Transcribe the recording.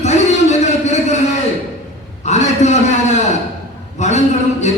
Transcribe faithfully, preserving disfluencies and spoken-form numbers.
தகுதியும் எங்களுக்கு இருக்கிறது. அனைத்து வகையான வளங்களும்.